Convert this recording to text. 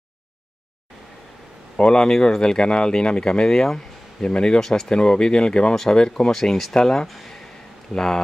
Hola amigos del canal Dinámica Media, bienvenidos a este nuevo vídeo en el que vamos a ver cómo se instala la